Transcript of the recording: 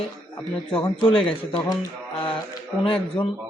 আপনার যখন চলে গেছে তখন কোনো একজন।